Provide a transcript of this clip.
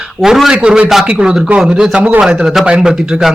ஒருவருக்கு ஒருவரை தாக்கிக் கொள்வதற்கோ வந்துட்டு சமூக வலைதளத்தை பயன்படுத்திட்டு இருக்காங்க.